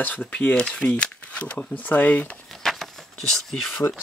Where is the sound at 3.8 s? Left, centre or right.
Left.